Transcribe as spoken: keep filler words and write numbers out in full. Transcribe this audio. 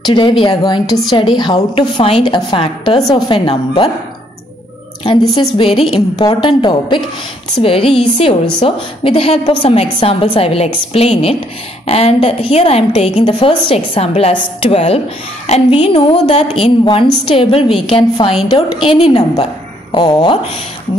Today we are going to study how to find a factors of a number, and this is very important topic. It's very easy also. With the help of some examples I will explain it. And here I am taking the first example as twelve, and we know that in ones table we can find out any number, or